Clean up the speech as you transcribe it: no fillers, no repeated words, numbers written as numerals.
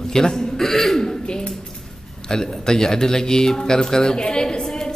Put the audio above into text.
Okeylah. Okey. Ada, tanya ada lagi perkara-perkara? Saya.